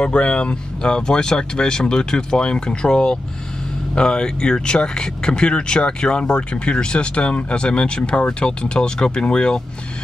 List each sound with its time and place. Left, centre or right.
0.0 s speech: left